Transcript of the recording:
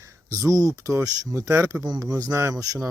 Зуб тощо. Ми терпимо, бо ми знаємо, що нам.